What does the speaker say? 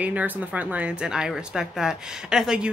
A nurse on the front lines, and I respect that. And I feel like you